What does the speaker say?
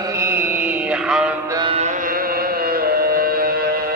حدائق.